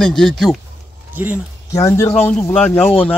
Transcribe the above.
Ngekyo. Kirina. Kianjira sa unju fulani aona.